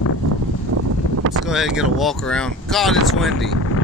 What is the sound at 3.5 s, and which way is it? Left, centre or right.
Vehicle, left.